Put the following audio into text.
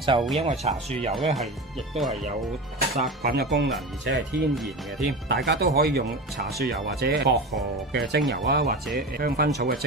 就因為茶樹油咧係亦都係有殺菌嘅功能，而且係天然嘅添。大家都可以用茶樹油或者薄荷嘅精油啊，或者香薰草嘅精。